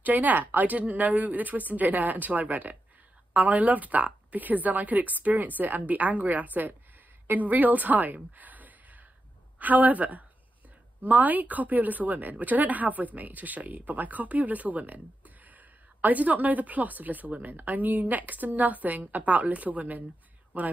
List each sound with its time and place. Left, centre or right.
0.0 s a woman's voice: right